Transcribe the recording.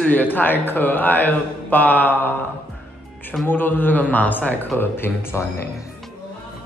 这也太可爱了吧！全部都是这个马赛克的拼砖呢。